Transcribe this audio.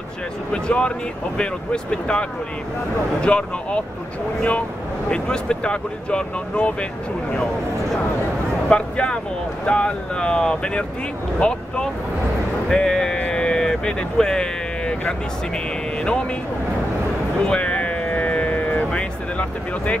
Su 2 giorni, ovvero due spettacoli il giorno 8 giugno e due spettacoli il giorno 9 giugno. Partiamo dal venerdì 8, vede due grandissimi nomi, due maestri dell'arte pirotecnica.